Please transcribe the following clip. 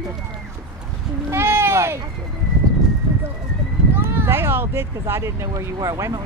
Hey! What? They all did because I didn't know where you were. Wait a minute.